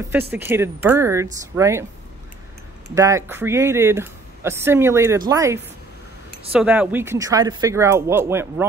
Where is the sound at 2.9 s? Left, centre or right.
Centre.